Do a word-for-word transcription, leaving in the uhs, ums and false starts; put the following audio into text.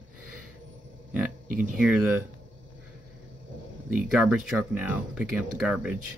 Yeah, you can hear the the garbage truck now picking up the garbage.